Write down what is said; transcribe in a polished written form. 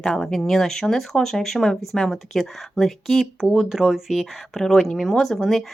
Він ні на що не схожий. Якщо ми візьмемо такі легкі, пудрові природні мімози, вони